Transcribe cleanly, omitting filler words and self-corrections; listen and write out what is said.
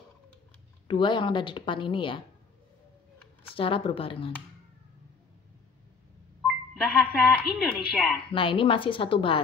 dua yang ada di depan ini ya, secara berbarengan. Bahasa Indonesia. Nah, ini masih satu bahasa.